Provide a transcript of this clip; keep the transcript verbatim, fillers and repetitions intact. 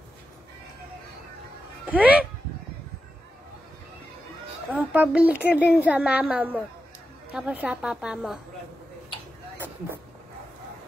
Huh? Ang pabili ka din sa mama mo. Tapos sa papa mo.